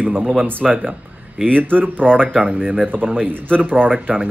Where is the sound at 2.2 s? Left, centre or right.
Right.